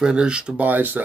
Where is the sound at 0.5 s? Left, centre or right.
Right.